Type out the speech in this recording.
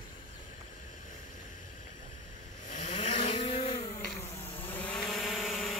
(no speech)